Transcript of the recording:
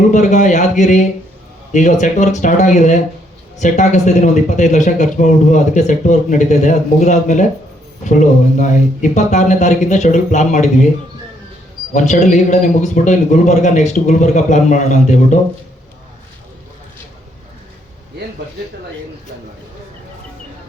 ಗುಲ್ಬರ್ಗ, ಯಾದಗಿರಿ ಈಗ set work start ಆಗಿದೆ. Set ಹಾಕಿಸ್ತಾ ಇದ್ದೀನಿ. ಒಂದು 25 ಲಕ್ಷ ಖರ್ಚು ಮಾಡ್ಬಿಟ್ಟು ಅದಕ್ಕೆ ಸೆಟ್ ವರ್ಕ್ ನಡೀತಾ ಇದೆ. ಅದು ಮುಗಿದಾದ್ಮೇಲೆ ಫುಲ್ಲು 26ನೇ ತಾರೀಕಿಂದ ಶೆಡ್ಯೂಲ್ ಪ್ಲಾನ್ ಮಾಡಿದ್ವಿ. ಒಂದು ಶೆಡ್ಯೂಲ್ ಈ ಕಡೆನೇ ಮುಗಿಸ್ಬಿಟ್ಟು ಇನ್ನು ಗುಲ್ಬರ್ಗ, ನೆಕ್ಸ್ಟ್ ಗುಲ್ಬರ್ಗ ಪ್ಲಾನ್ ಮಾಡೋಣ ಅಂತ ಹೇಳ್ಬಿಟ್ಟು. ಏನು ಬಡ್ಜೆಟ್ ಎಲ್ಲ ಏನು ಪ್ಲಾನ್ ಮಾಡಿ?